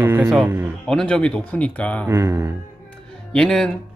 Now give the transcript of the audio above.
그래서 어는 점이 높으니까 얘는.